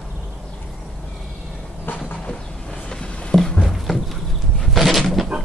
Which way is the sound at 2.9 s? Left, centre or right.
Centre.